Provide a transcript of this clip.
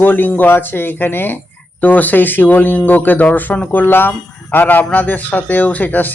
শিবলিঙ্গ আছে এখানে। তো সেই শিবলিঙ্গকে দর্শন করলাম আর আপনাদের সাথেও সেটা।